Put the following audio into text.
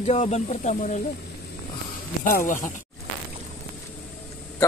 Jawaban pertama dulu. Bawah.